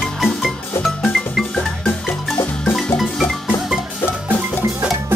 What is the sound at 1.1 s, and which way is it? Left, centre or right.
Music, centre.